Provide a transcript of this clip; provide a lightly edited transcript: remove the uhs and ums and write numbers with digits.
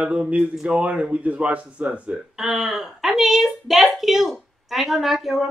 A little music going, and we just watch the sunset. I mean, that's cute. I ain't gonna knock your